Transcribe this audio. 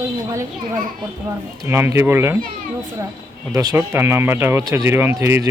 ওই মোবাইলে যোগাযোগ করতে পারবো। নাম কি বললেন? নুসরাত। দর্শক, তার নাম্বারটা হচ্ছে 013।